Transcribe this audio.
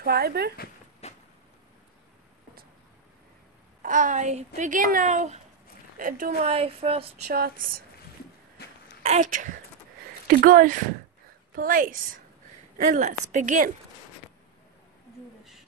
Subscriber. I begin now and do my first shots at the golf place. And let's begin.